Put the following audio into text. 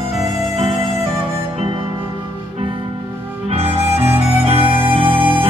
(no speech)